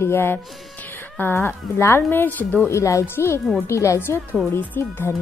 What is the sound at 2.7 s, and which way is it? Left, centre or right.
Speech, left.